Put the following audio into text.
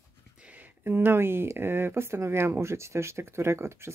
No i postanowiłam użyć też tekturek od